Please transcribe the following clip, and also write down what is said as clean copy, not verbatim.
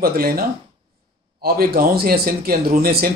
बदलें ना। आप एक गांव से हैं, सिंध के अंदरूनी सिंध।